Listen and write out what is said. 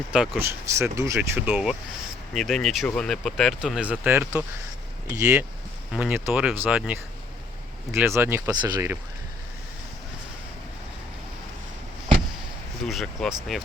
Також все дуже чудово. Ніде нічого не потерто, не затерто. Є монітори для задніх пасажирів. Дуже класний.